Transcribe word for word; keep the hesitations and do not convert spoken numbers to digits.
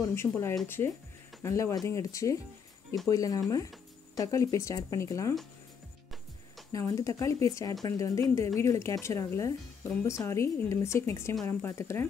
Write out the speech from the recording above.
ஒரு நிமிஷம் போல் ஆயிடுச்சு, நல்லா வதங்கிடுச்சு. இப்போ இதில் நாம் தக்காளி பேஸ்ட் ஆட் பண்ணிக்கலாம். நான் வந்து தக்காளி பேஸ்ட் ஆட் பண்ணது வந்து இந்த வீடியோவில் கேப்சர் ஆகலை, ரொம்ப சாரி. இந்த mistake next time வராமல் பார்த்துக்கிறேன்.